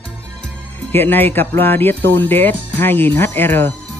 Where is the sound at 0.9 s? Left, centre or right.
Left.